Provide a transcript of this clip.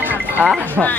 Ah.